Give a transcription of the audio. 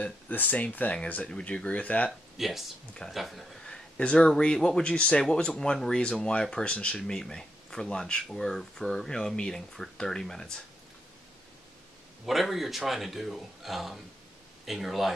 The same thing. Is it? Would you agree with that? Yes, Okay. definitely. Is there a what would you say? What was one reason why a person should meet me for lunch or for a meeting for 30 minutes? Whatever you're trying to do in your life.